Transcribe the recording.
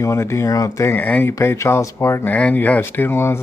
You want to do your own thing, and you pay child support, and you have student loans.